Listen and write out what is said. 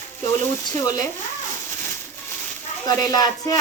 কেউ বলে উচ্ছে বলে, করেলা আছে।